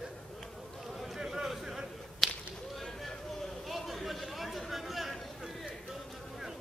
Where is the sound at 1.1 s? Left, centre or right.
Centre.